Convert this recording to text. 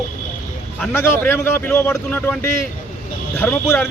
అన్నగా ప్రేమగా పిలువబడుతున్నటువంటి ధర్మపురి.